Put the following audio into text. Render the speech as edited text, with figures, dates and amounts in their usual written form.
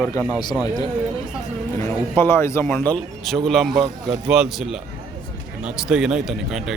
ఎవరికన్నా అవసరం అయితే నేను ఉప్పల ఐజ మండల్, జోగులాంబ గద్వాల్ జిల్లా. నచ్చితే గిన ఇతన్ని కాంటాక్ట్.